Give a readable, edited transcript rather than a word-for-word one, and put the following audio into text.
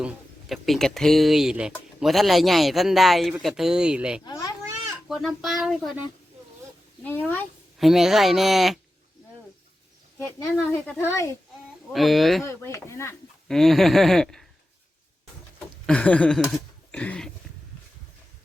จักเป็นกระเทยเลยบ่ทันไรใหญ่ทันใดเป็นกระเทยเลย เอาไว้ กดน้ำปลาให้ก่อนนะ แม่ไว้ ให้แม่ใส่แน่ เออ เห็ดแน่นอนเห็ดกระเทยโอ้ เออ กระเทยไปเห็ดแน่นั่น เออ